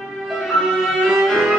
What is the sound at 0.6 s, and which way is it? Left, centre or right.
Violin, centre.